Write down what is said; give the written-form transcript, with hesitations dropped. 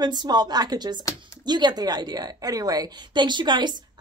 In small packages. You get the idea. Anyway, thanks you guys.